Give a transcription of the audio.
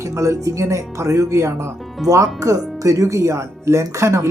ങ്ങളിൽ ഇങ്ങനെ പറയുകയാണ്: വാക്ക് പെരുകിയാൽ ലംഘനം.